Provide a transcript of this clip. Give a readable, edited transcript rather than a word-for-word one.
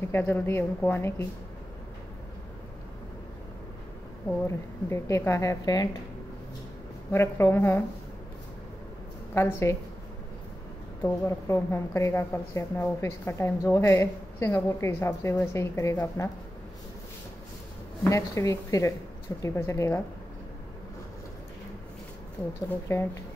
क्या जल्दी है उनको आने की। और बेटे का है friend work from home कल से, तो work from home करेगा कल से। अपना ऑफिस का टाइम जो है सिंगापुर के हिसाब से वैसे ही करेगा अपना। नेक्स्ट वीक फिर छुट्टी पर चलेगा। तो चलो फ्रेंड।